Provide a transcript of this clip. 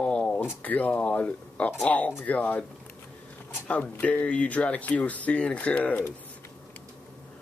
Oh god. Oh god. How dare you try to kill Santa Claus?